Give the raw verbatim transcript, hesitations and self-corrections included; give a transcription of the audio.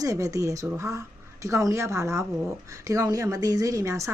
ပဲသေးတယ်ဆိုတော့ဟာဒီကောင်လေးကဘာလားပေါ့ဒီကောင်လေးကမသေဆေးတွေများစ